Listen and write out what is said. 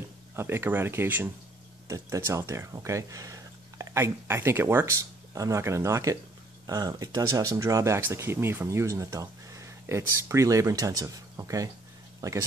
Of ick eradication that's out there, okay? I think it works. I'm not going to knock it. It does have some drawbacks that keep me from using it, though. It's pretty labor intensive, okay? Like I